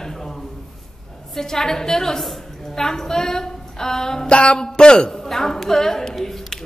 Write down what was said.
Secara terus tanpa Tanpa. Tanpa.